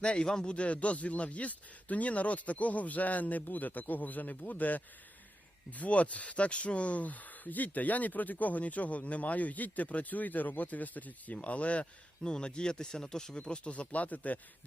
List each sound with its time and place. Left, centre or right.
0.0 s speech: centre
13.4 s speech: left